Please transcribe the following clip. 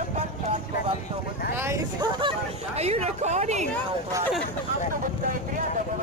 Nice. Are you recording?